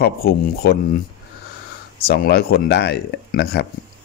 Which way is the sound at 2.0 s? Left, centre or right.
Left.